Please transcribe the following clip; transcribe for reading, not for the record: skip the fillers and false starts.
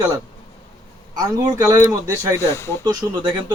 Colour, আঙ্গুর কালারের মধ্যে শাড়িটা কত সুন্দর দেখেন তো।